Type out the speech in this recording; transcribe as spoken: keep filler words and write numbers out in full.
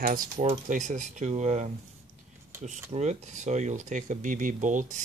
Has four places to um, to screw it, so you'll take a B B bolt.